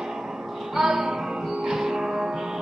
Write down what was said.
Up.